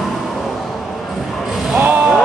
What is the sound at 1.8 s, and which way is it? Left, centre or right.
Music, right.